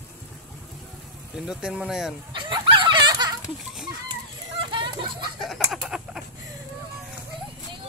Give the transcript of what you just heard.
Pindutin mo na yan.